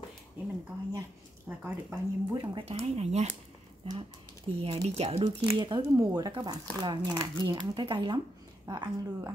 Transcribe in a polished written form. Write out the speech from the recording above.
Để mình coi nha, là coi được bao nhiêu muối trong cái trái này nha. Đó. Thì đi chợ đôi khi tới cái mùa đó các bạn là nhà ghiền ăn trái cây lắm, ăn.